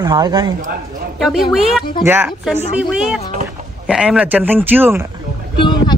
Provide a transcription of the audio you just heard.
Hỏi coi. Cho bí quyết. Dạ. Xin cái bí quyết. Dạ em là Trần Thanh Trương. Trương.